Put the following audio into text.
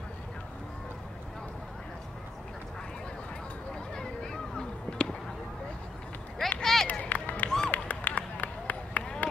Great pitch!